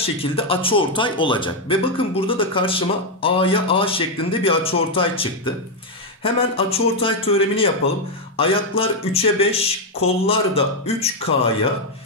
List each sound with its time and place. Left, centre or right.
0.2 s speech: centre